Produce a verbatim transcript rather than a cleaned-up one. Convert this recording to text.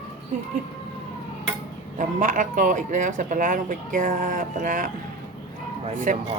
ตำมะละกออีกแล้วใส่ปลาร้าลงไปจ้าปลาร้า แซ่บ